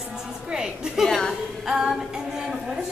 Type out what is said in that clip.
Since he's great. Yeah. And then what is